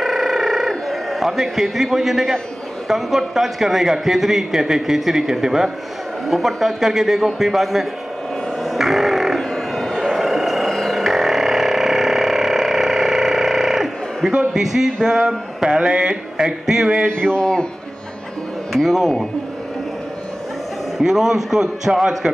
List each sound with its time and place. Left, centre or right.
0.0 s a sound: centre
2.9 s a man's voice: centre
8.6 s a sound: centre
14.5 s a man's voice: centre
17.3 s a man's voice: centre
18.7 s a man's voice: centre
21.0 s a man's voice: centre